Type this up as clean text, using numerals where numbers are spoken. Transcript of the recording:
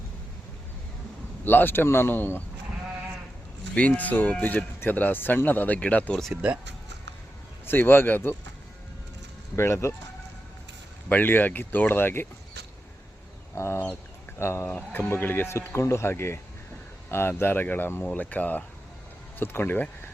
Last time ನಾನು beans ಬೀಜ ಬಿತ್ತಿ ಅದರ ಸಣ್ಣದಾದ ಗಿಡ ತೋರಿಸಿದ್ದೆ. ಸೊ ಇವಾಗ ಅದು ಬೆಳೆದು ಬಳ್ಳಿಯಾಗಿ ದೊಡ್ಡದಾಗಿ ಕಂಬಗಳಿಗೆ ಸುತ್ತಕೊಂಡು ಹಾಗೆ ದಾರಗಳ ಮೂಲಕ ಸುತ್ತಕೊಂಡಿವೆ.